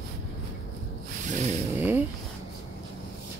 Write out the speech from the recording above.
네.